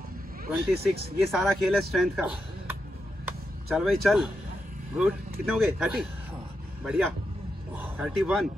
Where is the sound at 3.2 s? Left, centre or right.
Centre.